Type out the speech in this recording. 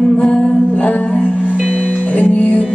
My life when you.